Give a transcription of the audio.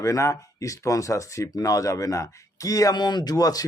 না, স্পন্সরশিপ নেওয়া যাবে না। কি এমন জুয়া?